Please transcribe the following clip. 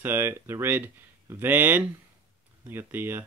So the red van, you got the